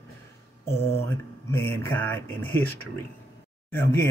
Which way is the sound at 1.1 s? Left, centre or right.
Centre.